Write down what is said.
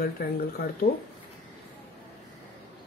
Triangle काढतो.